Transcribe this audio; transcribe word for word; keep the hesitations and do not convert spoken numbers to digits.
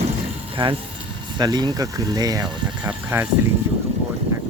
คานสลิงก็คือแล้วนะครับ คานสลิงอยู่ข้างบนนะ